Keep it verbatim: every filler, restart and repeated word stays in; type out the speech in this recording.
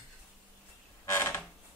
(no speech)